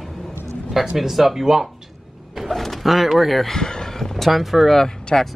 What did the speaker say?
Text me the sub you want. All right, we're here. Time for taxes.